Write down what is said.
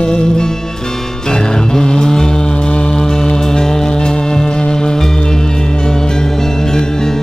Am I?